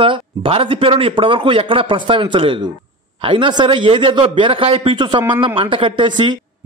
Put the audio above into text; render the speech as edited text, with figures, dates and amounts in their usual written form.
భారతి పేరును ఇప్పటివరకు ఎక్కడా ప్రస్తావించలేదు. అయినా సరే ఏదేదో బీరకాయ పీచు సంబంధం అంటకట్టేసి.